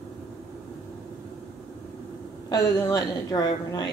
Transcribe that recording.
Other than letting it dry overnight.